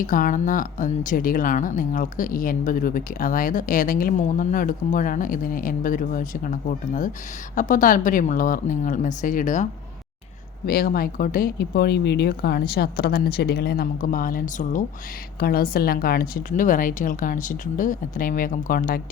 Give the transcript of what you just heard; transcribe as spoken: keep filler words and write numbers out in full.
ഈ കാണുന്ന ചെടികളാണ് നിങ്ങൾക്ക് ഈ എൺപത് രൂപയ്ക്ക്, അതായത് ഏതെങ്കിലും മൂന്നെണ്ണം എടുക്കുമ്പോഴാണ് ഇതിന് എൺപത് രൂപ വെച്ച് കണക്ക് കൂട്ടുന്നത്. അപ്പോൾ താല്പര്യമുള്ളവർ നിങ്ങൾ മെസ്സേജ് ഇടുക. വേഗമായിക്കോട്ടെ. ഇപ്പോൾ ഈ വീഡിയോ കാണിച്ച അത്ര തന്നെ ചെടികളെ നമുക്ക് ബാലൻസ് ഉള്ളൂ. കളേഴ്സ് എല്ലാം കാണിച്ചിട്ടുണ്ട്, വെറൈറ്റികൾ കാണിച്ചിട്ടുണ്ട്. എത്രയും വേഗം കോൺടാക്റ്റ്.